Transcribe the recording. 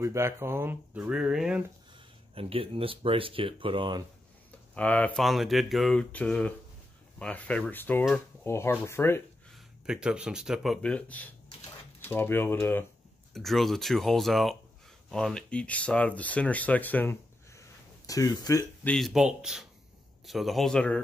Be back on the rear end and getting this brace kit put on. I finally did go to my favorite store, Old Harbor Freight, picked up some step-up bits, so I'll be able to drill the two holes out on each side of the center section to fit these bolts. So the holes that are